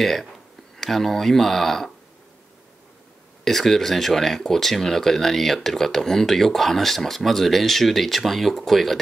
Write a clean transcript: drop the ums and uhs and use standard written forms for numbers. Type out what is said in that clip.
で、今エスクデロ選手がね、こうチームの中で何やってるかって本当よく話してます。まず練習で一番よく声が